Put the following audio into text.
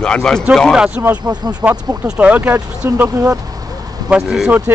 Es gibt so viele, hast du mal was vom Schwarzbuch der Steuergeldsünder gehört? Was die so